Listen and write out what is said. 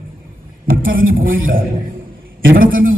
വിട്ടെറിഞ്ഞു പോയില്ല. ഇവിടെ തന്നെ.